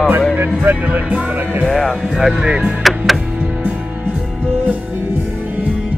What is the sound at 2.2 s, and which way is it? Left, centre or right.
Speech, centre.